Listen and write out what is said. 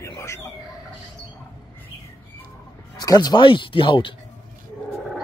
Ist ganz weich, die Haut.